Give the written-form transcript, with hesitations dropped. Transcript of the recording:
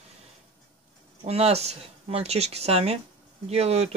У нас мальчишки сами делают.